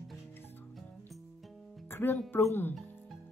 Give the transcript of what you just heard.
เครื่องปรุง